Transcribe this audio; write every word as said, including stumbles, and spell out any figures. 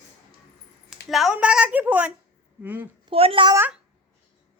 लावून बघा की फोन. हम्म. फोन लावा.